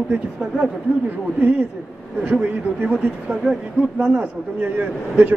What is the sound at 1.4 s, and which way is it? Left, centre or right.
Speech, right.